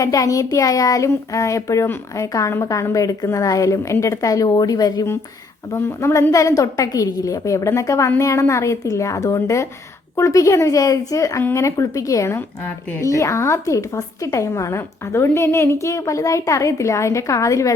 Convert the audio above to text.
എന്റെ അനിയത്തി ആയാലും എപ്പോഴും കാണുമ്പോൾ കാണുമ്പോൾ എടുക്കുന്നതായാലും എന്റെ അടുത്തായാലും ഓടി വരും. അപ്പം നമ്മളെന്തായാലും തൊട്ടൊക്കെ ഇരിക്കില്ലേ. അപ്പോൾ എവിടെ നിന്നൊക്കെ വന്നതാണെന്ന് അറിയത്തില്ല. അതുകൊണ്ട് കുളിപ്പിക്കുകയെന്ന് വിചാരിച്ച് അങ്ങനെ കുളിപ്പിക്കുകയാണ്. ഈ ആദ്യമായിട്ട് ഫസ്റ്റ് ടൈമാണ്. അതുകൊണ്ട് തന്നെ എനിക്ക് വലുതായിട്ട് അറിയത്തില്ല. അതിന്റെ കാതിൽ.